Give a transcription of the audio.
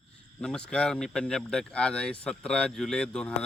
नमस्कार, मी पंजाब डख. आज आहे 17 जुलै.